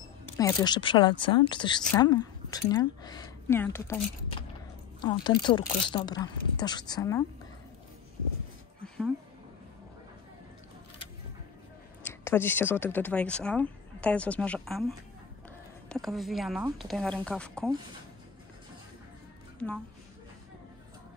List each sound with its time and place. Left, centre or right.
0.4 s speech: centre
5.0 s speech: centre
8.8 s a sound: centre
12.0 s speech: centre